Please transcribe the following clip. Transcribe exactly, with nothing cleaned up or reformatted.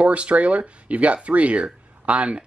Horse trailer, you've got three here. On